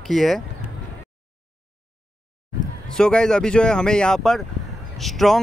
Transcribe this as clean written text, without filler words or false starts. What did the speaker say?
की है। So guys अभी जो है हमें यहाँ पर स्ट्रॉन्ग।